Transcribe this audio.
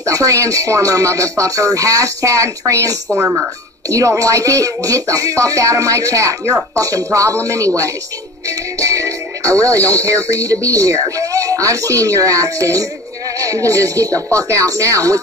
The transformer, motherfucker. Hashtag transformer. You don't like it? Get the fuck out of my chat. You're a fucking problem anyways. I really don't care for you to be here. I've seen your action. You can just get the fuck out now with